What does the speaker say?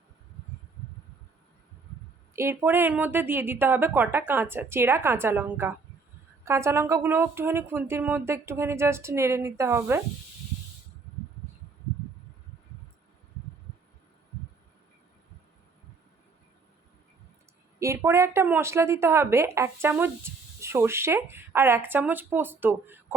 এরপরে এর মধ্যে দিয়ে দিতে হবে কটা চেরা কাঁচা লঙ্কা। কাঁচা লঙ্কাগুলো একটুখানি খুন্তির মধ্যে একটুখানি জাস্ট নেড়ে নিতে হবে। এরপরে একটা মশলা দিতে হবে, 1 চামচ সর্ষে আর 1 চামচ পোস্ত।